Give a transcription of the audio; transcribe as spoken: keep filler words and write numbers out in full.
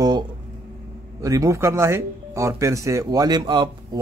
Remove करना है और फिर से वॉल्यूम अप।